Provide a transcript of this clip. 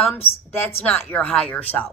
That's not your higher self.